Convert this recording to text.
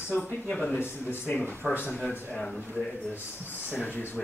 So picking up on this theme of personhood and the synergies with